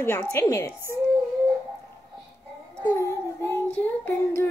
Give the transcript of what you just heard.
Be on 10 minutes.